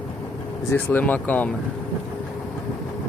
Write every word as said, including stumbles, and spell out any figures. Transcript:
Зі слимаками.